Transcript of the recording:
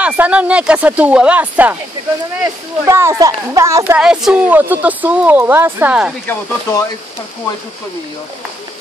Basta, non è casa tua, basta! Secondo me è suo. Basta, basta, è suo, tutto suo, basta! Mi chiamo Totò e per cui è tutto mio.